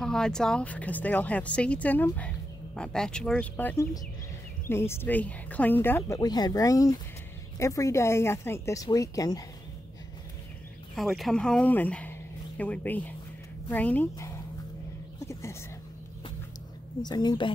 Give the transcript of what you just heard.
Pods off because they all have seeds in them. My bachelor's buttons needs to be cleaned up, but we had rain every day, I think, this week, and I would come home and it would be raining. Look at this. These are new.